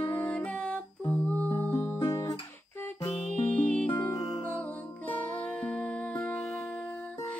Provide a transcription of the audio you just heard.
Manapun kakiku melangkah.